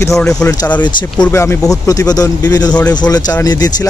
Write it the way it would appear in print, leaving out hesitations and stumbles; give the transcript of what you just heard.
ধরনের ফলের চারা রয়েছে। পূর্বে আমি বহুত প্রতিবেদন বিভিন্ন ধরনের ফলের চারা নিয়ে দিয়েছিলাম।